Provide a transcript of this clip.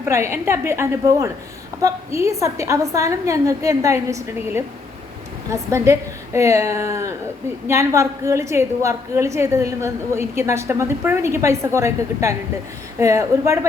അഭിപ്രായം, എന്റെ അനുഭവമാണ്. അപ്പം ഈ സത്യം അവസാനം ഞങ്ങൾക്ക് എന്തായെന്ന് വെച്ചിട്ടുണ്ടെങ്കിൽ ഹസ്ബൻഡ് ഞാൻ വർക്കുകൾ ചെയ്തതിൽ എനിക്ക് നഷ്ടം വന്നു. ഇപ്പോഴും എനിക്ക് പൈസ കുറേയൊക്കെ കിട്ടാനുണ്ട്, ഒരുപാട്.